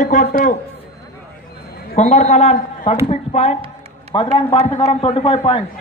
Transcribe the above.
Court Kongar Kalan 36 points, Bajrang Batasingaram 25 points.